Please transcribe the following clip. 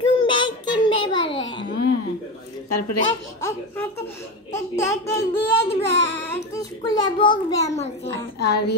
কিনবে এবারে। তারপরে দিয়ে দিবে, স্কুলে বকবে আমাকে। আর।